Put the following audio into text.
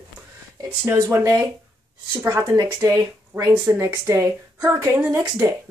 It snows one day, super hot the next day, rains the next day, hurricane the next day.